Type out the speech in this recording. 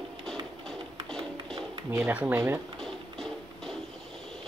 มีอะไรข้างในไหมเนี่ย